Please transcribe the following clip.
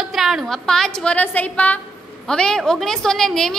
93, આ 5 વર્ષ આપ્યા. હવે 1989.